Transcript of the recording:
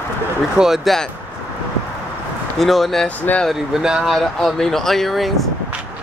Record that. You know, nationality, but not how to, you know, onion rings.